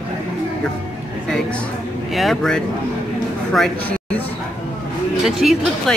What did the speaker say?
Your eggs, your bread, fried cheese. The cheese looks like.